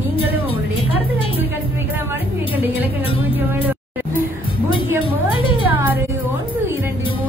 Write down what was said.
நீங்களும் உங்களுடைய கருத்துக்களை எங்களுக்கு அனுப்பி வைக்கலாம். அனுப்பி வைக்கின்ற இலக்கங்கள் 07 076 123.